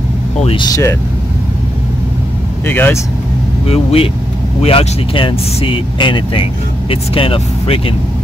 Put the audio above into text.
Holy shit. Hey guys, we actually can't see anything. It's kind of freaking.